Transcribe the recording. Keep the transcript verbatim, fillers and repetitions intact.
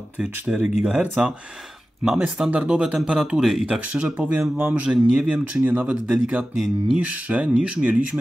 cztery gigaherca. Mamy standardowe temperatury i tak szczerze powiem Wam, że nie wiem, czy nie nawet delikatnie niższe, niż mieliśmy.